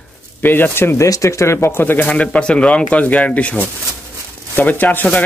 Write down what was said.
পেয়ে যাচ্ছেন দেশ টেক্সটাইলের পক্ষ থেকে 100% রং কস গ্যারান্টি সহ। তবে 400 টাকা।